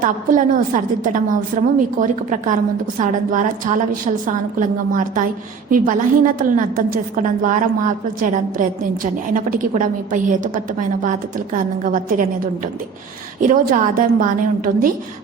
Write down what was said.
తప్పులను సరిదిద్దడం అవసరము. మీ కోరిక ప్రకారం ముందుకు సాగడం ద్వారా చాలా విషయాలు సానుకూలంగా మారుతాయి. మీ బలహీనతలను అర్థం చేసుకోవడం ద్వారా మార్పులు చేయడానికి ప్రయత్నించండి. అయినప్పటికీ కూడా మీపై హేతుబద్ధమైన బాధ్యతల కారణంగా ఒత్తిడి అనేది ఉంటుంది. ఈరోజు ఆదాయం బాగానే ఉంటుంది.